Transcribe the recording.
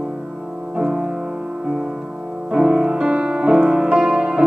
(no speech)